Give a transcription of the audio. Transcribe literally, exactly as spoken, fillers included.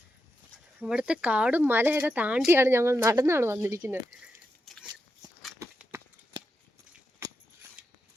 ഇവിടുത്തെ കാടും മലയൊക്കെ താണ്ടിയാണ് ഞങ്ങൾ നടന്നാണ് വന്നിരിക്കുന്നത്.